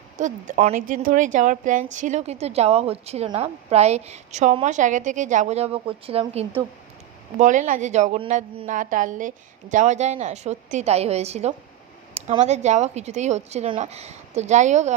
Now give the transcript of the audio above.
তো অনেক দিন ধরেই যাওয়ার প্ল্যান ছিল, কিন্তু যাওয়া হচ্ছিল না। প্রায় 6 মাস আগে থেকে যাবো যাবো করছিলাম, কিন্তু বলে না যে জগন্নাথ না টানলে যাওয়া যায় না, সত্যি তাই হয়েছিল। আমাদের যাওয়া কিছুতেই হচ্ছিল না। তো যাই হোক।